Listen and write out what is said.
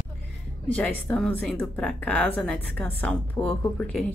Já estamos indo pra casa, né, descansar um pouco, porque a gente